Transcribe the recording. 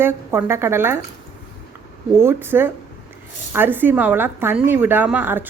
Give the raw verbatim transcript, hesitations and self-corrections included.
கொண்டக்கடலை, ஓட்ஸு, அரிசி மாவெல்லாம் தண்ணி விடாமல் அரைச்சி.